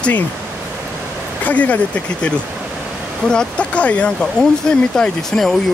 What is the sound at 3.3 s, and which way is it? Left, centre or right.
Speech, centre.